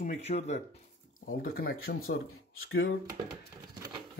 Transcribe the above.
Make sure that all the connections are secured.